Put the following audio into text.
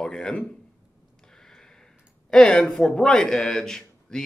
Log in. And for BrightEdge, the